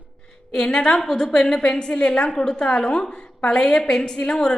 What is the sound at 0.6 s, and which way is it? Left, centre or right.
A woman's voice, left.